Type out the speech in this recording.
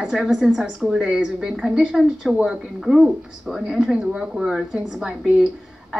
So ever since our school days, we've been conditioned to work in groups, but when you're entering the work world, things might be a